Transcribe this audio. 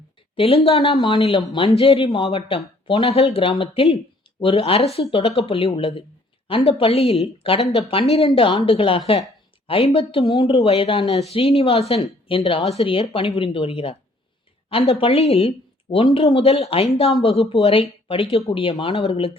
தெலுங்கானா மாநிலம் மஞ்சேரி மாவட்டம் பொனகல் கிராமத்தில் ஒரு அரசு தொடக்கப்பள்ளி உள்ளது. அந்த பள்ளியில் கடந்த 12 ஆண்டுகளாக 53 வயதான ஸ்ரீனிவாசன் என்ற ஆசிரியர் பணிபுரிந்து வருகிறார். அந்த பள்ளியில் 1 முதல் 5ஆம் வகுப்பு வரை படிக்கக்கூடிய மாணவர்களுக்கு